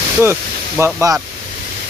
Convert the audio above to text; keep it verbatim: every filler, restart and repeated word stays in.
Uh, babat.